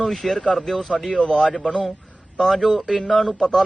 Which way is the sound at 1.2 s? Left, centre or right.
Left.